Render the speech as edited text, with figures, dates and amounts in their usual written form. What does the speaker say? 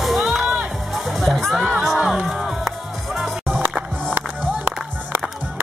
Tak, Starotěžský.